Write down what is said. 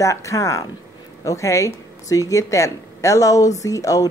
Okay, so you get that LOZO.